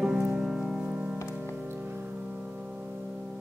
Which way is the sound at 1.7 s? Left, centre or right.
Right.